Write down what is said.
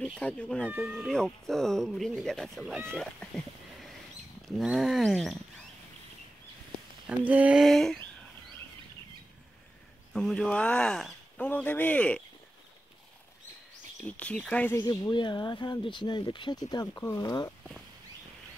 물이 다 죽고 나서 물이 없어. 물이 이제 가서 마셔. 네. 남새. 너무 좋아. 똥똥대비. 이 길가에서 이게 뭐야. 사람들 지나는데 피하지도 않고.